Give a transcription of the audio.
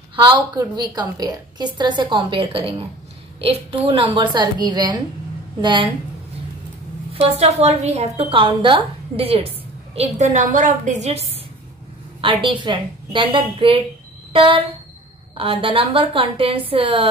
How could we compare? किस तरह से compare करेंगे? If two numbers are given, then first of all we have to count the digits. If the number of digits are different, then the greater the number contains